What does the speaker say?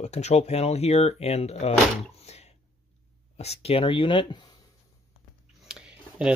A control panel here and a scanner unit. And it